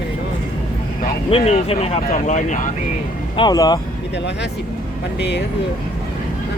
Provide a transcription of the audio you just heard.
ไม่มีใช่ไหมครับ200เนี่ย อ้าวเหรอ มีแต่150 one day ก็คือ